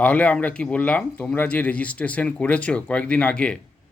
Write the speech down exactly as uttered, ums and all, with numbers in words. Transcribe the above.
তাহলে আমরা কি বললাম, তোমরা যে রেজিস্ট্রেশন করেছো কয়েকদিন আগে।